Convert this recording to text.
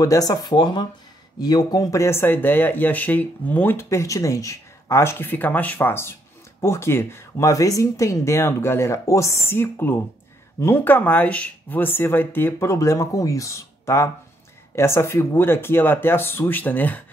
Dessa forma, e eu comprei essa ideia e achei muito pertinente. Acho que fica mais fácil. Por quê? Uma vez entendendo, galera, o ciclo, nunca mais você vai ter problema com isso, tá? Essa figura aqui, ela até assusta, né?